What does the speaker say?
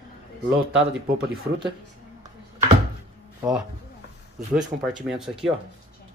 Lotada de polpa de fruta. Ó, os dois compartimentos aqui, ó.